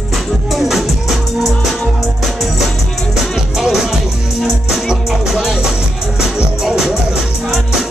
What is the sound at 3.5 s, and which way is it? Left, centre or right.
Music, centre.